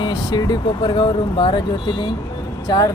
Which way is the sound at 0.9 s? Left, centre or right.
Left.